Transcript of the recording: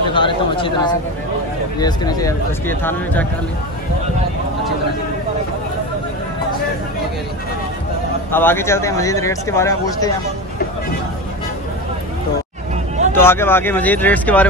दिखा देता हूँ अच्छी तरह से। ये इसके नीचे इसकी थान में चेक कर ली अच्छी तरह से। ठीक है जी, अब आगे चलते हैं, मज़ीद रेट्स के बारे में पूछते हैं। तो आगे मज़ीद रेट्स के बारे में।